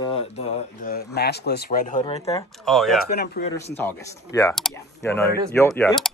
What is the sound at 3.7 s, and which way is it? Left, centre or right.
Speech, centre.